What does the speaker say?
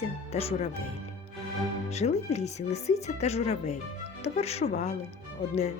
Та журавель. Жили в лісі лисиця та журавель, товаришували одне.